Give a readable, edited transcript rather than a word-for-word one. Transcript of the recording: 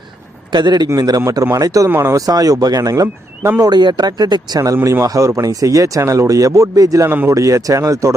கதிரடி மிந்திரம் மற்றும் அனைத்து விதமான விவசாய உபகரணங்களும் நம்மளுடைய Tractor Tech channel மூலியமாக விற்பனை செய்ய சேனலுடைய போட் பேஜில் நம்மளுடைய சேனல் தொடர்.